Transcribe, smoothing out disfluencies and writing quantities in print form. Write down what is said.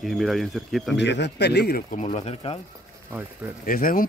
Y mira bien cerquita, mira. Y ese es peligro, como lo ha acercado. Ay, espera. Ese es un